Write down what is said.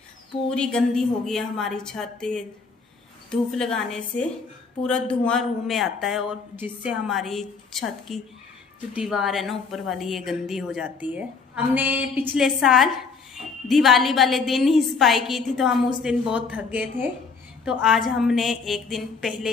पूरी गंदी हो गई है हमारी छत, धूप लगाने से पूरा धुआं रूम में आता है और जिससे हमारी छत की जो दीवार है ना ऊपर वाली, ये गंदी हो जाती है। हमने पिछले साल दिवाली वाले दिन ही सफाई की थी, तो हम उस दिन बहुत थक गए थे, तो आज हमने एक दिन पहले।